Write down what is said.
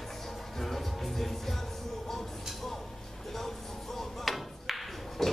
Ja.